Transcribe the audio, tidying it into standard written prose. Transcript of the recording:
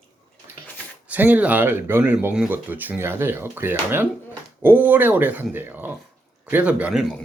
생일날 면을 먹는 것도 중요하대요. 그래야면 오래오래 산대요. 그래서 면을 먹는.